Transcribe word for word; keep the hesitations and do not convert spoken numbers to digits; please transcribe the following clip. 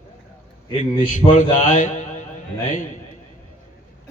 એ નિષ્ફળ જાય નહીં.